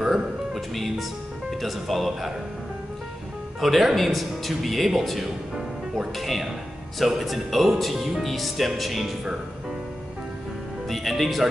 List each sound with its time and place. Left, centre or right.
0.0 s music: centre
0.7 s speech: centre
3.6 s speech: centre
10.9 s music: centre